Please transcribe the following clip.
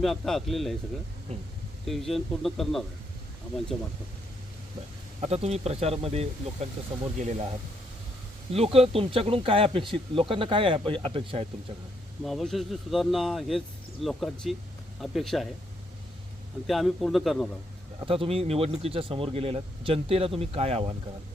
मी आता आखलेलं आहे सगळं. ते विजन पूर्ण करणार आहे आबांच्या मार्फत. बरं. आता तुम्ही प्रचारमध्ये लोकांच्या समोर गेलेला आहात. लोक तुमच्याकडून काय अपेक्षित, लोकांना काय अपेक्षा आहेत तुमच्याकडून? महाबळेश्वरची सुधारणा हेच लोकांची अपेक्षा आहे आणि ते आम्ही पूर्ण करणार आहोत. आता तुम्ही निवडणुकीच्या समोर गेलेला आहात, जनतेला तुम्ही काय आवाहन कराल?